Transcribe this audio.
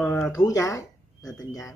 thú trái là tình trạng.